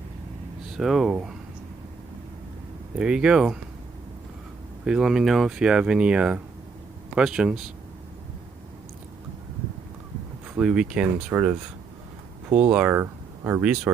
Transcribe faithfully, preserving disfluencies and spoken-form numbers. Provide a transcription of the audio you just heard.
So there you go. Please let me know if you have any uh, questions. Hopefully we can sort of pool our, our resources.